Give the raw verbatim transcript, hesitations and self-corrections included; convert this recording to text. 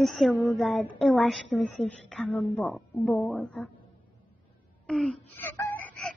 No seu lugar, eu acho que você ficava bo boa. Ai.